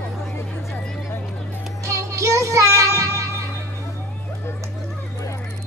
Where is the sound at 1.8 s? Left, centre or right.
Right.